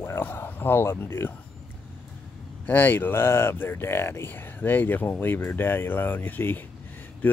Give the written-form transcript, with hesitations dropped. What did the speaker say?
Well. All of them do. They love their daddy. They just won't leave their daddy alone, you see. Do